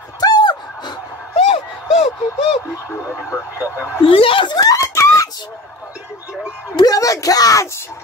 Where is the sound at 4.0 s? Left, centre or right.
Left.